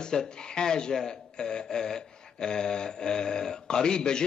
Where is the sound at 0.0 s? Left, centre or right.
Centre.